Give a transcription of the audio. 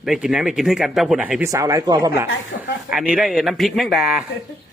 ได้กินหยังได้กินให้กันเจ้าพุ่นอ่ะให้พี่สาวหลายก้อพร้อมละ อันนี้ได้น้ำพริกแมงดา